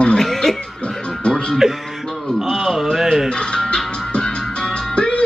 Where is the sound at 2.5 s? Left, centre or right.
Centre.